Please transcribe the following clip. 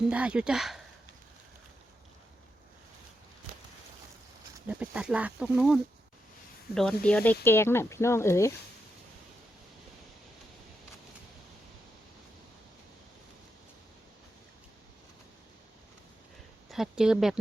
ได้อยู่จ้ะ เดี๋ยวไปตัดรากตรงนู้น ดอนเดียวได้แกงน่ะพี่น้องเอ๋ย ถ้าเจอแบบ